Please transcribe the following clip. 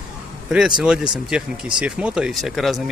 Привет всем владельцам техники CFMoto и всякой разной.